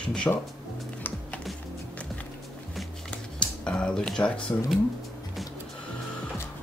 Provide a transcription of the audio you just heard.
Shop. Luke Jackson.